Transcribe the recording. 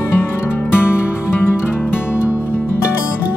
(no speech)